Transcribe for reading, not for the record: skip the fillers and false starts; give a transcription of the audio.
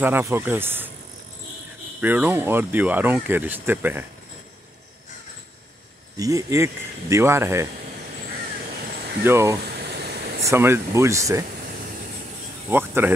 सारा फोकस पेड़ों और दीवारों के रिश्ते पे है। ये एक दीवार है जो समझ बूझ से वक्त रहे।